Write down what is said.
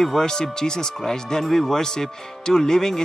Worship Jesus Christ, then we worship two living.